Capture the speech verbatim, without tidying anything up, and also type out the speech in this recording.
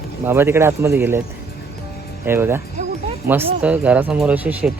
बाबा तिकडे आतमध्ये गेलेत. हे बघा, मस्त घरासमोर अशी शेती.